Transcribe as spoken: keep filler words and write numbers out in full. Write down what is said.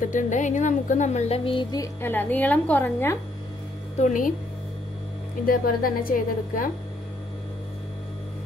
ഇനി നമുക്ക് നമ്മളുടെ വീതി അല്ല നീളം കുറഞ്ഞ തുണി ഇതേപോലെ തന്നെ ചെയ്തെടുക്കാം.